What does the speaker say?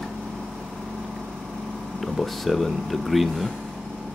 About 7, the green.